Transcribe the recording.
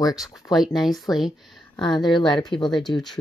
Works quite nicely. There are a lot of people that do